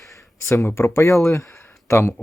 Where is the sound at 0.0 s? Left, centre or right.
Left.